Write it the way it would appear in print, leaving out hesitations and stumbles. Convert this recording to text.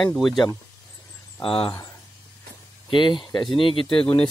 2 jam. Okey, kat sini kita guna.